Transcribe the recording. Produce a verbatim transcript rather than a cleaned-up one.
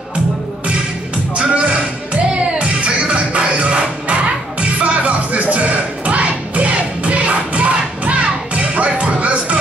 To the left. Left. Take it back now, y'all. Back. Five hops this time. One, two, three, four, five. Right foot, let's go.